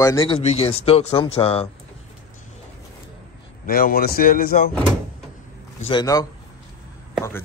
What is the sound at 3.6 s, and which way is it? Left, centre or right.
A man's voice, left.